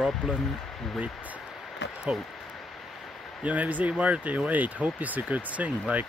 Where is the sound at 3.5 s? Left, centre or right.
Right.